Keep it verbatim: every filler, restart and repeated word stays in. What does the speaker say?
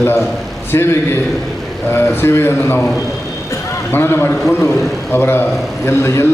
ಎಲ್ಲ ಸೇವೆಗೆ ಆ, ಸೇವೆಯನ್ನು ನಾವು ಮನನ ಮಾಡಿಕೊಂಡು ಅವರ ಎಲ್ಲ ಎಲ್ಲ.